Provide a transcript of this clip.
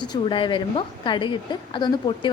ചൂടായി വരുമ്പോൾ കടുകിട്ട് അതൊന്ന് പൊട്ടി.